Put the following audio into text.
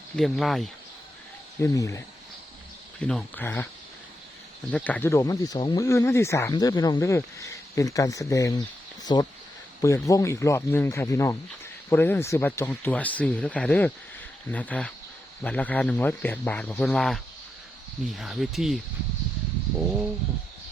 เรียงราย อยู่นี่แหละ พี่น้องค่ะ บรรยากาศอยู่โดมวันที่ 2 มื้ออื่นวันที่ 3 เด้อพี่น้องเด้อ เป็นการแสดงสดเปิดวงอีกรอบหนึ่งค่ะพี่น้อง ผู้ใดต้องซื้อบัตรจองตั๋วซื้อเด้อค่ะเด้อ นะคะ บัตรราคา 108 บาท บอกเพิ่นว่า นี่หาเวที โอ้